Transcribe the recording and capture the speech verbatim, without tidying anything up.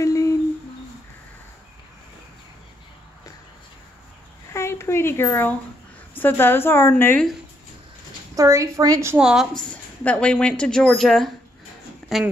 Hey, pretty girl. So those are our new three French Lops that we went to Georgia and